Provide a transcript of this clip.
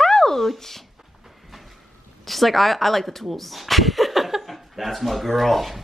Ouch! She's like, I like the tools. That's my girl.